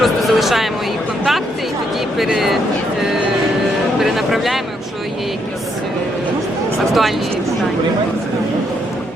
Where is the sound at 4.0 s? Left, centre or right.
Centre.